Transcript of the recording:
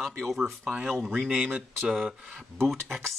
Copy over a file and rename it bootx.